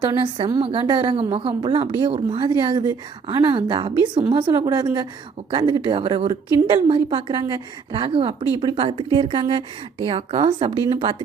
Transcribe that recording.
செம்ம காண்டாகிறாங்க, முகம் ஃபுல்லாக அப்படியே ஒரு மாதிரி ஆகுது. ஆனால் அந்த அபி சும்மா சொல்லக்கூடாதுங்க, உட்காந்துக்கிட்டு அவரை ஒரு கிண்டல் மாதிரி பார்க்குறாங்க. ராகவ் அப்படி இப்படி பார்த்துக்கிட்டே இருக்காங்க. டே ஆகாஷ் அப்படின்னு பார்த்து.